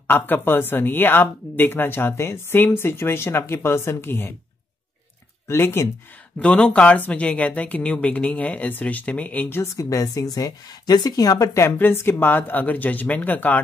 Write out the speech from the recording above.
आपका पर्सन, ये आप देखना चाहते हैं। सेम सिचुएशन आपके पर्सन की है, लेकिन दोनों कार्ड्स मुझे ये कहता है कि न्यू बिगनिंग है इस रिश्ते में, एंजल्स की ब्लेसिंग्स है। जैसे कि यहाँ पर टेम्परेंस के बाद अगर जजमेंट का कार्ड।